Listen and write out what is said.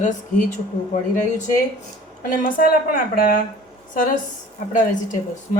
સરસ ઘી છૂટું પડી રહ્યું છે અને મસાલા પણ આપણા સરસ આપણા વેજીટેબલ્સમાં.